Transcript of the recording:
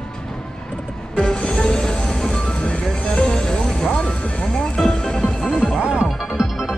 Can we get that? Oh, we got it. One more. Ooh, wow.